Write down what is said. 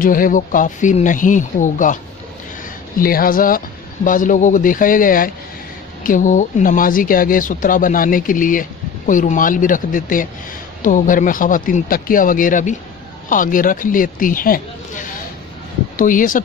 जो है वो काफ़ी नहीं होगा। लिहाजा बाज़ लोगों को देखा ही गया है कि वो नमाजी के आगे सुतरा बनाने के लिए कोई रुमाल भी रख देते हैं, तो घर में ख़वातीन तकिया वगैरह भी आगे रख लेती हैं। तो ये सब।